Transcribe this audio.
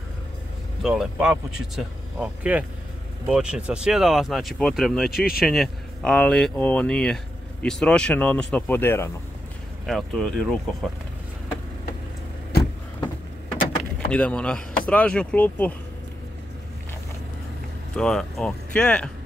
Dole papučice, ok. Bočnica sjedala, znači potrebno je čišćenje, ali ovo nije istrošeno, odnosno poderano. Evo tu i rukohvat. Idemo na stražnju klupu. To je ok.